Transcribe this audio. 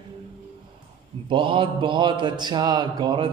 बहुत बहुत अच्छा गौरव।